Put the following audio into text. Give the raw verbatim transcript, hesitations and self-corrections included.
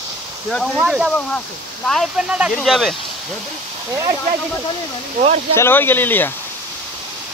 वहाँ जाब वहाँ से नहीं पे ना गिर जाबे। चल हो गेली लिया।